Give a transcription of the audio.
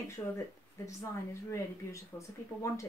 Make sure that the design is really beautiful so people want it.